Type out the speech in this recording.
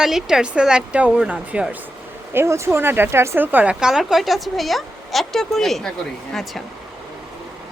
Tassel একটা ওড়না viewers, এ হচ্ছে ওড়নাটা টার্সেল করা। কালার কয়টা আছে ভাইয়া? একটা করে? একটা করেই, হ্যাঁ। আচ্ছা।